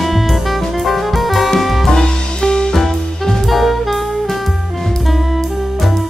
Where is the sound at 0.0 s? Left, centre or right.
Centre.